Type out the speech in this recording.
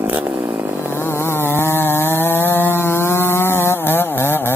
(no speech)